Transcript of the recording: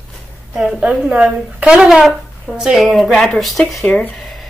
And now cut it out. So you're going to grab your sticks here.